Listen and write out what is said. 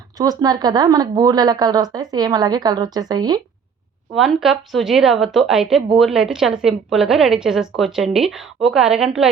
చూస్తున్నారు కదా, మనకు బూరెలు ఎలా కలర్ వస్తాయి, సేమ్ అలాగే కలర్ వచ్చేసాయి. 1 కప్ సుజీ రవ్వతో అయితే బూరెలు అయితే చాలా సింపుల్గా రెడీ చేసేసుకోవచ్చండి. ఒక అరగంటలో.